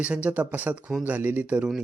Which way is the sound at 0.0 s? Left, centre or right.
Centre.